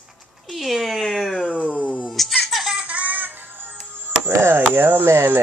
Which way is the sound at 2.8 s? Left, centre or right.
Right.